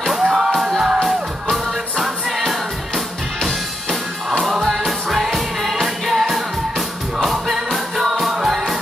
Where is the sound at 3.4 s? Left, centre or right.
Centre.